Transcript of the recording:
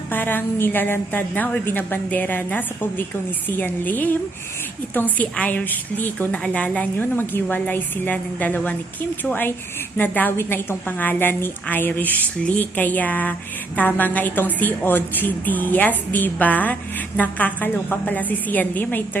Parang nilalantad na or binabandera na sa publiko ni Xian Lim itong si Irish Lee. Kung naalala nyo, nung maghiwalay sila ng dalawa ni Kim Chiu ay nadawit na itong pangalan ni Irish Lee. Kaya tama nga itong si Ogie Diaz, di ba? Nakakaloka pala si Xian Lim. May